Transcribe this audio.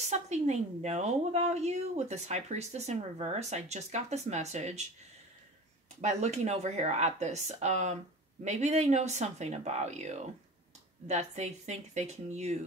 Something they know about you with this High Priestess in reverse. I just got this message by looking over here at this. Maybe they know something about you that they think they can use.